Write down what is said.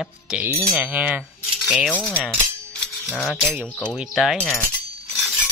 Chỉ nè ha, kéo nè, nó kéo dụng cụ y tế nè.